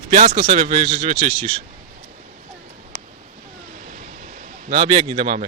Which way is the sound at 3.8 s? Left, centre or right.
Right.